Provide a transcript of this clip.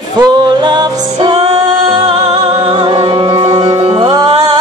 Full of song.